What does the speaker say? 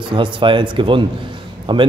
Und hast 2-1 gewonnen. Am Ende